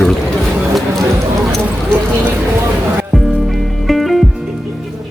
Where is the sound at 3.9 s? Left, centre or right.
Centre.